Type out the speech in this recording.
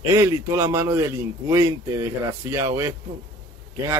Él y toda la mano de delincuente, desgraciado esto, que han